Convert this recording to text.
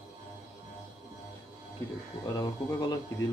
কি আর আবার কোকা কোলার কি দিল?